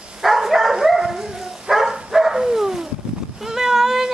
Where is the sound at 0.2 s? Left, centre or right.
Centre.